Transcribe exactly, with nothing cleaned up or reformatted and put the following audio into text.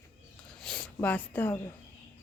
বাঁচতে হবে।